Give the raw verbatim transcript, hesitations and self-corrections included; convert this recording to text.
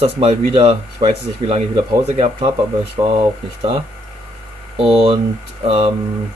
Das mal wieder, ich weiß jetzt nicht, wie lange ich wieder Pause gehabt habe, aber ich war auch nicht da. Und ähm,